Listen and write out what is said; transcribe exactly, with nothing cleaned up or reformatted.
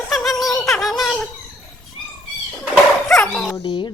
ನೋಡಿ.